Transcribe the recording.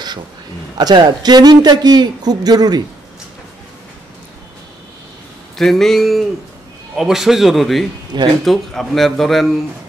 আচ্ছা, ট্রেনিংটা কি খুব জরুরি? ট্রেনিং অবশ্যই জরুরি, কিন্তু আপনার ধরেন।